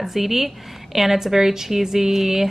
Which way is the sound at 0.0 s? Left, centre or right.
Centre.